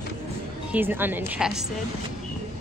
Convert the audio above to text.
He's uninterested.